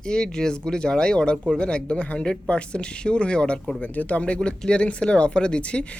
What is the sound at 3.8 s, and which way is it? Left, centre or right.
Speech, left.